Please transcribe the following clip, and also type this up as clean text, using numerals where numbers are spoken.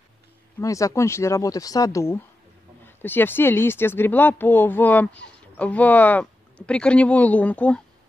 Мы закончили работу в саду. То есть я все листья сгребла в прикорневую лунку.